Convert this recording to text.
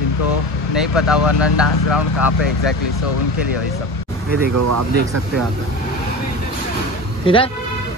जिनको नहीं पता Vernon dance ground कहाँ पे एग्जैक्टली, सो उनके लिए वही सब। ये देखो, आप देख सकते हो यहाँ पे। किधर?